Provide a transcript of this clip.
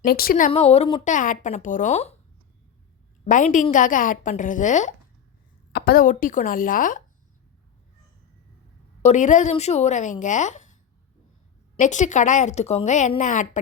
Next நம்ம ஒரு முட்டை ஆட் பண்ண போகிறோம். பைண்டிங்காக ஆட் பண்ணுறது, அப்போ தான் ஒட்டிக்கும் நல்லா. ஒரு 20 நிமிஷம் ஊற வைங்க. நெக்ஸ்ட்டு கடாய் எடுத்துக்கோங்க, எண்ணெய் ஆட்.